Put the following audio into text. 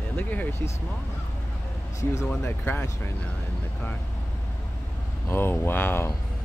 Look at her, she's small. She was the one that crashed right now in the car. Oh, wow.